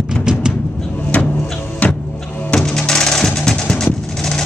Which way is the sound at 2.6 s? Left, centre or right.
Centre.